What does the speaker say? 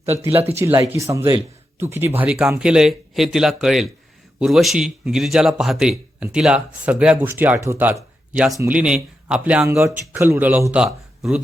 तर तिला तिची लायकी समजेल. तू किती भारी काम केलंय हे तिला कळेल. उर्वशी गिरिजाला पाहते आणि तिला सगळ्या गोष्टी आठवतात. याच मुलीने आपल्या अंगावर चिखल उडवला होता. रुद्र.